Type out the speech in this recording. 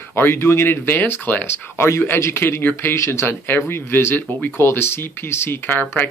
Are you doing an advanced class? Are you educating your patients on every visit, what we call the CPC chiropractic